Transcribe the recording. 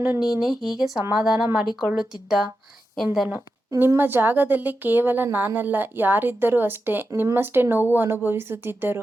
ನೀನೇ ಹೀಗೆ ಸಮಾಧಾನ ಮಾಡಿಕೊಳ್ಳುತ್ತಿದ್ದಾ ಎಂದನು. ನಿಮ್ಮ ಜಾಗದಲ್ಲಿ ಕೇವಲ ನಾನಲ್ಲ, ಯಾರಿದ್ದರೂ ಅಷ್ಟೇ, ನಿಮ್ಮಷ್ಟೇ ನೋವು ಅನುಭವಿಸುತ್ತಿದ್ದರು.